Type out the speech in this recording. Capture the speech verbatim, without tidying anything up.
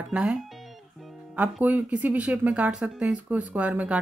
काटना है। आप कोई किसी भी शेप में काट सकते हैं इसको, स्क्वायर में काट।